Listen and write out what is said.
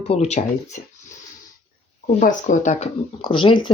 Получається. Ковбаску отак кружельце.